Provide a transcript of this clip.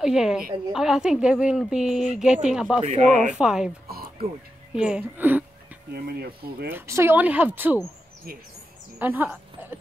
Yeah, I think they will be getting about 4 or 5. Oh, good. Yeah. How many are pulled out? So you only have 2? Yes. And how,